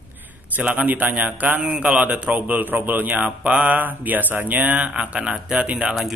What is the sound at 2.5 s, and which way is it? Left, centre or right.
Speech, right.